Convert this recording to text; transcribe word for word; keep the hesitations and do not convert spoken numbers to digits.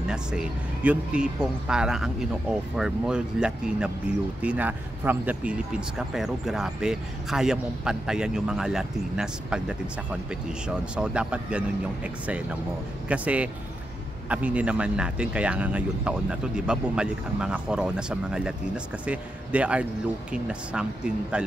Eh. Yung tipong parang ang ino-offer mo, Latina beauty na from the Philippines ka, pero grabe, kaya mong pantayan yung mga Latinas pagdating sa competition. So, dapat ganun yung eksena mo. Kasi, aminin naman natin, kaya nga ngayong taon na to, di ba, bumalik ang mga corona sa mga Latinas kasi they are looking na something talaga.